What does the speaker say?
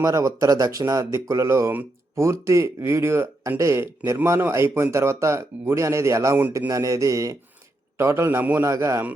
ఉత్తర దక్షిణ దిక్కులలో పూర్తి వీడియో అంటే నిర్మాణం అయిపోయిన తర్వాత గుడి అనేది ఎలా ఉంటుంది అనేది టోటల్ నమూనాగా.